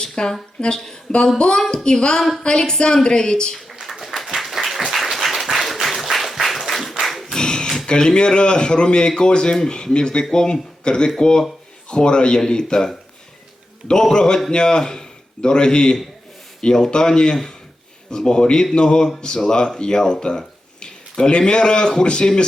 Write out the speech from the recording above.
Наш Балбон Иван Александрович. Калімера Румей Козім, міздиком Кардико хора Яліта. Доброго дня, дорогі ялтані з мого рідного села Ялта. Калімера Хурсімі.